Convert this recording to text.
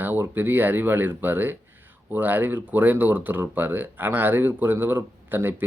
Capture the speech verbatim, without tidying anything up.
ஒரு பெரிய அறிவாளி இருப்பார், ஒரு அறிவிற்கு குறைந்த ஒருத்தர் இருப்பார். ஆனால் அறிவிற்கு குறைந்தவர் தன்னை.